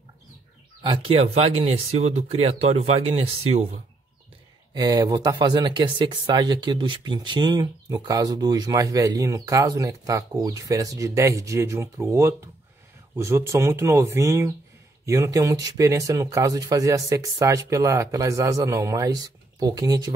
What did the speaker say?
Aqui é Wagner Silva do Criatório Wagner Silva. Vou estar fazendo aqui a sexagem aqui dos pintinhos, no caso dos mais velhinhos, no caso, né, que tá com diferença de 10 dias de um pro outro. Os outros são muito novinhos e eu não tenho muita experiência no caso de fazer a sexagem pelas asas não, mas pouquinho a gente vai.